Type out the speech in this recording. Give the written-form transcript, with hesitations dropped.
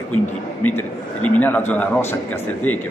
Quindi eliminare la zona rossa di Castelvecchio.